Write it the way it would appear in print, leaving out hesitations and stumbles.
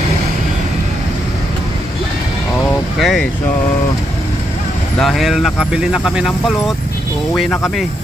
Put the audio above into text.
Okay, so dahil nakabili na kami ng balot, uuwi na kami.